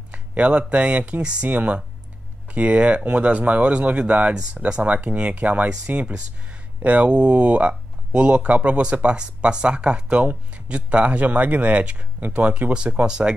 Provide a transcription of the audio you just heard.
Ela tem aqui em cima, que é uma das maiores novidades dessa maquininha, que é a mais simples, é o local para você passar cartão de tarja magnética. Então aqui você consegue